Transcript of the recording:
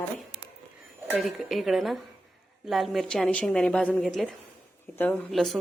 तर इकडं ना लाल मिरची आणि शेंगदाणे भाजून घेतलेत. इथं लसूण.